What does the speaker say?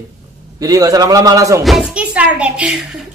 Jadi nggak usah lama-lama, langsung. Let's get started.